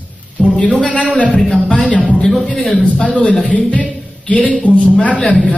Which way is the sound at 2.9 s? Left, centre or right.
Left.